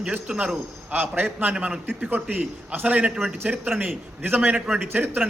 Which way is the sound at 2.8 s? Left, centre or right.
Centre.